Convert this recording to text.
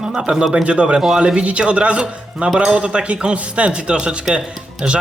No na pewno będzie dobre. O, ale widzicie, od razu nabrało to takiej konsystencji troszeczkę.